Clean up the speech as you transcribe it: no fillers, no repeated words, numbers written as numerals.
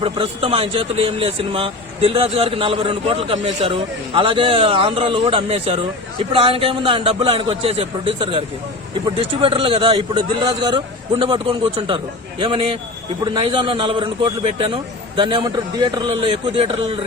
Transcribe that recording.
ఇప్పుడు ప్రస్తుతం ఆయన చేతుల్లో ఏం లేదు సినిమా. దిల్ రాజు గారికి 42 కోట్లకు అమ్మేశారు, అలాగే ఆంధ్రాలో కూడా అమ్మేశారు. ఇప్పుడు ఆయనకేముంది, ఆయన డబ్బులు ఆయనకు వచ్చేసాయి ప్రొడ్యూసర్ గారికి. ఇప్పుడు డిస్ట్రిబ్యూటర్లు కదా, ఇప్పుడు దిల్ రాజు గారు గుండె పట్టుకొని కూర్చుంటారు. ఏమని, ఇప్పుడు నైజాంలో 42 కోట్లు పెట్టాను, దాన్ని ఏమంటారు, థియేటర్లలో ఎక్కువ థియేటర్లలో.